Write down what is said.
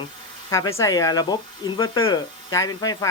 ถ้าไปใส่ระบบอินเวอร์เตอร์จ่ายเป็นไฟฟ้า